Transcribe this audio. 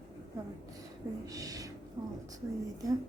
4, 5, 6, 7.